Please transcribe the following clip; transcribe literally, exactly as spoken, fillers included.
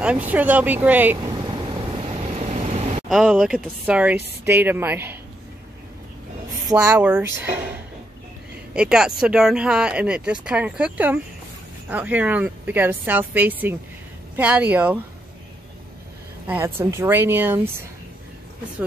I'm sure they'll be great. Oh, look at the sorry state of my flowers. It got so darn hot and it just kind of cooked them. Out here on, we got a south-facing patio. I had some geraniums. This was